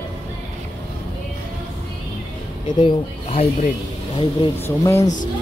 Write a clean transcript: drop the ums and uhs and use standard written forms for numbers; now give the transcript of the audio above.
Ito yung hybrid. Hybrid. So means